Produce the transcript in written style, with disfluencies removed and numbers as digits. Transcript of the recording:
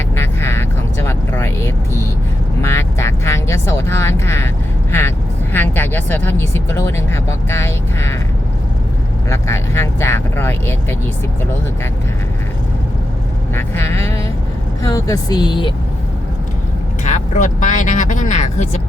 นะคะของจังหวัดร้อยเอ็ดที่มาจากทางยโสธรค่ะ ห่างจากยโสธร20 กิโลหนึ่งค่ะบ่ไกลค่ะ แล้วก็ห่างจากร้อยเอ็ดก็20 กิโลคือกันค่ะ นะคะ เฮากะสี ขับรถไปนะคะไปทางหน้าคือจะ